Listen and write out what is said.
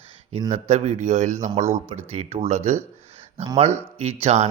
ഇന്നത്തെ വീഡിയോയിൽ നമ്മൾ ഉൾപ്പെടുത്തിയിട്ടുള്ളത്. നമ്മൾ ഈ ചാനൽ.